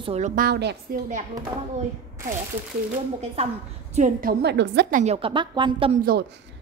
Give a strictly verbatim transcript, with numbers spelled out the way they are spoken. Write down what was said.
Rồi nó bao đẹp, siêu đẹp luôn các bác ơi. Khỏe cực kỳ luôn, một cái dòng truyền thống mà được rất là nhiều các bác quan tâm rồi.